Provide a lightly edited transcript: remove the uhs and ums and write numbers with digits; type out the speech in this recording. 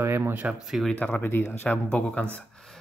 Sabemos, ya figurita repetida, ya un poco cansa.